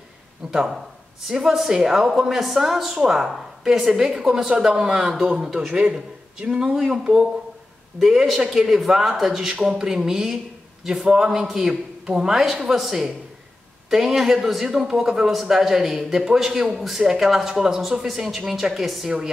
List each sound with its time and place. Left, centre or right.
0.5 s a man's voice: centre